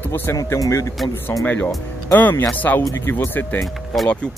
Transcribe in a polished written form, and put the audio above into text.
Você não tem um meio de condução melhor. Ame a saúde que você tem. Coloque o